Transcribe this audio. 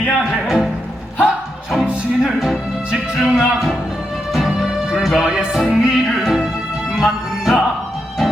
해. 정신을 집중하고 불가의 승리를 만든다.